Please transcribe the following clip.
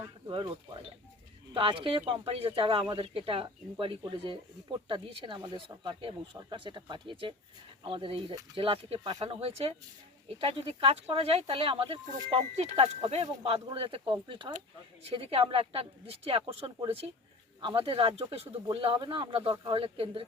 কীভাবে রোধ করা যায়। তো আজকে যে কোম্পানি যারা আমাদেরকে এটা ইনকোয়ারি করে যে রিপোর্টটা দিয়েছেন আমাদের সরকারকে, এবং সরকার সেটা পাঠিয়েছে, আমাদের এই জেলা থেকে পাঠানো হয়েছে। এটা যদি কাজ করা যায় তাহলে আমাদের পুরো কংক্রিট কাজ হবে এবং বাঁধগুলো যাতে কংক্রিট হয় সেদিকে আমরা একটা দৃষ্টি আকর্ষণ করেছি। আমাদের রাজ্যকে শুধু বললে হবে না, আমরা দরকার হলে কেন্দ্রের।